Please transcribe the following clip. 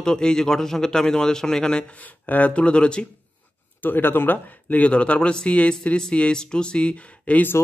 তো এই যে গঠন সংকেতটা আমি তোমাদের সামনে এখানে তুলে ধরেছি, তো এটা তোমরা লিখে ধরো। তারপরে CH3 CH2 CHO।